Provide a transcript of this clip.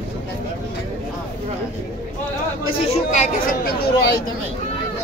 Esse chucai que você pendurou aí também.